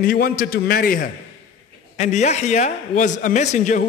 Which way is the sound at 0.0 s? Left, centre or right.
Left.